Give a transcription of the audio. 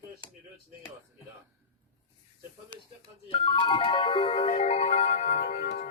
심리를 진행해왔습니다. 재판을 시작한 지 약 한 달 만에.